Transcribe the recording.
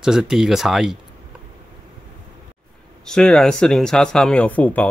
这是第一个差异。虽然40XX 没有附保。